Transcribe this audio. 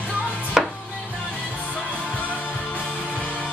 Don't tell me that it's over.